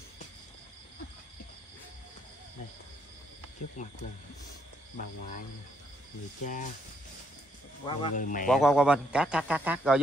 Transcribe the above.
Đây, trước mặt là bà ngoại, người cha, người mẹ. Qua bên cát cát cát cát rồi.